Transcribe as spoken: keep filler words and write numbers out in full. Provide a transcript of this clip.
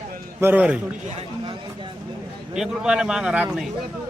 बरोबर आहे. एक रुपयाला मागा राहत नाही.